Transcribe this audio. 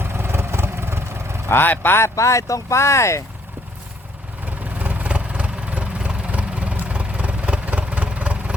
ไป ไป ไป ตรงไป